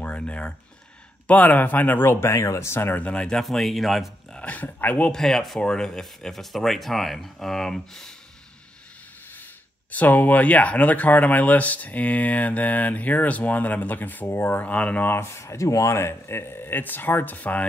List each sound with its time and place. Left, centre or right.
0.0 s a sound: centre
1.2 s speech: left
3.0 s speech: centre
4.4 s speech: left
5.1 s speech: centre
9.8 s speech: left
15.0 s speech: left